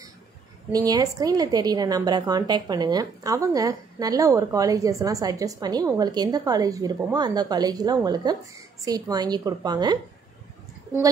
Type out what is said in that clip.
நீங்கள் ஸ்க்ரீனில் தெரிகிற நம்பரை காண்டாக்ட் பண்ணுங்கள். அவங்க நல்ல ஒரு காலேஜஸ்லாம் சஜஸ்ட் பண்ணி உங்களுக்கு எந்த காலேஜ் விருப்பமோ அந்த காலேஜில் உங்களுக்கு சீட் வாங்கி கொடுப்பாங்க.